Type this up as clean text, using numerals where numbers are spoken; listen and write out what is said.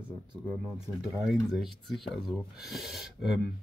Sagt sogar 1963, also.